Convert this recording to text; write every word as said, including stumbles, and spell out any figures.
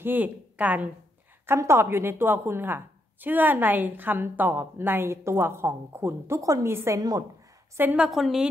ที่การ คำตอบอยู่ในตัวคุณค่ะ เชื่อในคำตอบในตัวของคุณ ทุกคนมีเซนส์หมด เซนส์ว่าคนนี้